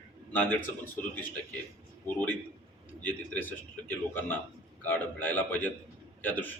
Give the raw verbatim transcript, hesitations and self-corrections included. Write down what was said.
नांदेडचं पण सदोतीस टक्के आहे. उर्वरित जे ते त्रेसष्ट टक्के लोकांना कार्ड मिळायला पाहिजेत. या दृष्टी.